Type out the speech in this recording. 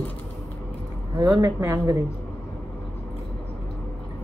Don't make me angry.